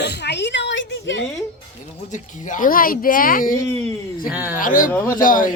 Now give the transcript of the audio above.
খাই না ওইদিকে। এর উপর যে কি এ ভাই দেখ। আরে বুঝায়।